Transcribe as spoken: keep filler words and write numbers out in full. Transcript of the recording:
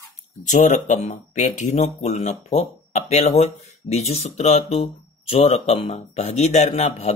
જો રકમમાં પેઢીનો કુલ નફો આપેલ હોય. બીજું સૂત્ર હતું, જો રકમમાં ભાગીદારના ભાગ.